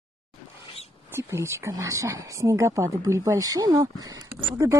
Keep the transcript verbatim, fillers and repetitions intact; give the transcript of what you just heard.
Тепличка наша. Снегопады были большие, но благодаря